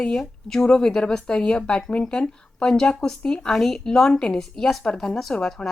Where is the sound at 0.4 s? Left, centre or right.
Centre.